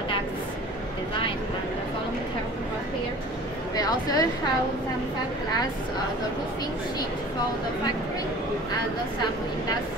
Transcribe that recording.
Products design and follow me over here. We also have some fiberglass the roofing sheet for the factory and some industrial.